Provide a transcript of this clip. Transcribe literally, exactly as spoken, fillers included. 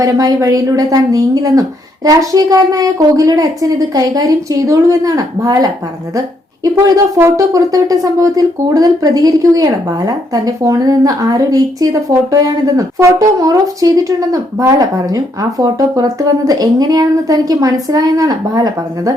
പരമായി വഴിയിലൂടെ താൻ നീങ്ങില്ലെന്നും രാഷ്ട്രീയക്കാരനായ കോകിലയുടെ അച്ഛൻ ഇത് കൈകാര്യം ചെയ്തോളൂവെന്നാണ് ബാല പറഞ്ഞത്. ഇപ്പോഴിതോ ഫോട്ടോ പുറത്തുവിട്ട സംഭവത്തിൽ കൂടുതൽ പ്രതികരിക്കുകയാണ് ബാല. തന്റെ ഫോണിൽ നിന്ന് ആരോ ലീക്ക് ചെയ്ത ഫോട്ടോയാണിതെന്നും ഫോട്ടോ മോർഫ് ചെയ്തിട്ടുണ്ടെന്നും ബാല പറഞ്ഞു. ആ ഫോട്ടോ പുറത്തു വന്നത് എങ്ങനെയാണെന്ന് തനിക്ക് മനസ്സിലായെന്നാണ് ബാല പറഞ്ഞത്.